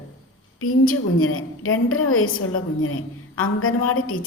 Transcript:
പിഞ്ചു കുഞ്ഞിനെ, 2.5 വയസ്സുള്ള കുഞ്ഞിനെ അംഗൻവാടി ടീച്ചർ.